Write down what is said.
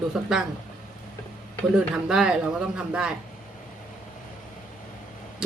ดูสักตั้ง คนอื่นทำได้เราก็ต้องทำได้